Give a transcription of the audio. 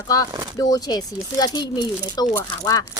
ก็ดูเฉดสีเสื้อที่มีอยู่ในตู้อะค่ะว่า